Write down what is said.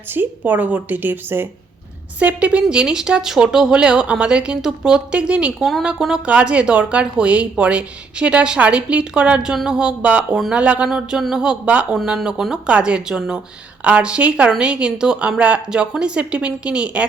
পরবর্তী টিপসে। Safety pin জিনিসটা ছোট হলেও আমাদের কিন্তু প্রত্যেক দিনই কোনো না কোনো কাজে দরকার হয়েই পড়ে। সেটা শাড়ি প্লিট করার জন্য হোক বা ওড়না লাগানোর জন্য হোক বা অন্যান্য কোনো কাজের জন্য। আর সেই কারণেই কিন্তু আমরা যখনই সেফটি পিন কিনি, এক